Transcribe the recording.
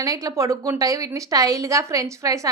ఇట్లా పొడుగ్గుంటాయి. వీటిని స్టైల్గా ఫ్రెంచ్ ఫ్రైస్.